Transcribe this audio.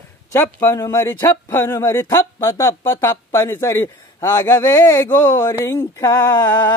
చెప్పను మరి చెప్పను మరి తప్ప తప్ప తప్పనిసరి ఆగవే గోరింకా.